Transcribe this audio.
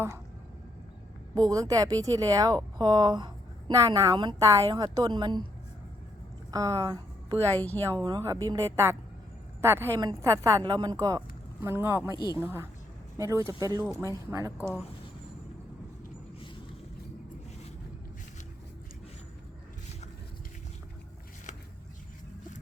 ปลูกตั้งแต่ปีที่แล้ว พอหน้าหนาวมันตายเนาะค่ะต้นมัน เปื่อยเหี่ยวเนาะค่ะบีมเลยตัดให้มันสั้นๆแล้วมันก็มันงอกมาอีกเนาะค่ะไม่รู้จะเป็นลูกไหมมะละกอ